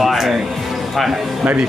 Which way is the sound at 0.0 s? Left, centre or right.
Centre.